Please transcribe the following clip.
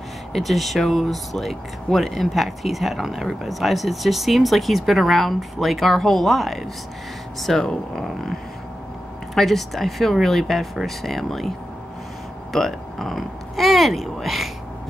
It just shows like what impact he's had on everybody's lives. It just seems like he's been around like our whole lives. So I feel really bad for his family. But anyway.